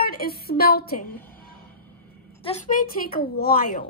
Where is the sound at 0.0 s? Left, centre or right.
Left.